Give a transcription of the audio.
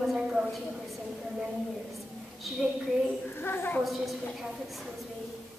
Was our go-to person for many years. She did create posters for Catholic Schools Week.